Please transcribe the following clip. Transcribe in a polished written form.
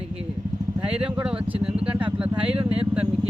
ధైర్యం కూడా వచ్చింది. ఎందుకంటే అట్లా ధైర్యం నేర్పుతారు మీకు.